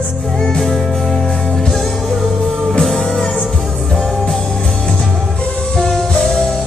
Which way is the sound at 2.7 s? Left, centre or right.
Centre.